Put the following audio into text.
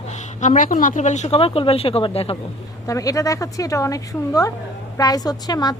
আমরা এখন মাথার বালিশের কভার, কোল বালিশের কভার দেখাবো। তবে এটা দেখাচ্ছি, এটা অনেক সুন্দর। প্রাইস হচ্ছে মাত্র